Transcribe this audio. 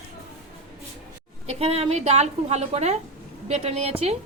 এখানে আমি ডাল খুব ভালো করে বেটে নিয়েছি।